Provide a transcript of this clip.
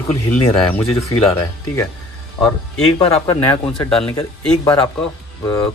बिल्कुल हिल नहीं रहा है, मुझे जो फील आ रहा है, ठीक है। और एक बार आपका नया कॉन्सेप्ट डालने के बाद एक बार आपका।